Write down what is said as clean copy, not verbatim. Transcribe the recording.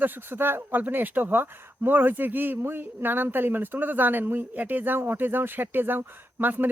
দর্শক শ্রোতা, অল্প স্টপ হওয়া। মোর হয়েছে কি, মুই নানান তালি মানুষ, তোমরা তো জানেন, মুই এটে যাও অটে যাও সেটে যাও মাছ মারি।